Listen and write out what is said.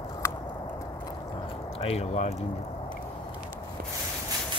I ate a lot of ginger.